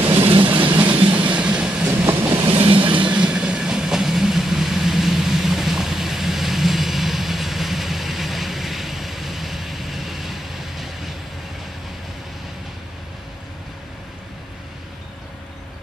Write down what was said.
(no speech)